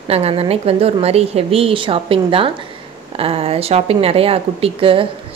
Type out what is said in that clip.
நாங்கள் அந்த அன்னைக்கு வந்து ஒரு மாதிரி ஹெவி ஷாப்பிங் தான். ஷாப்பிங் நிறையா குட்டிக்கு.